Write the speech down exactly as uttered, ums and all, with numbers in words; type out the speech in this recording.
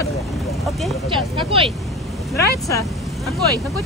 Окей. Сейчас, какой? Нравится? Какой? Какой?